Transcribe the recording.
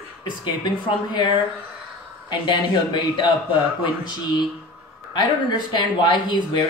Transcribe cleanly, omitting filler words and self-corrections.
Escaping from here, and then he'll meet up Quinchi. I don't understand why he's wearing.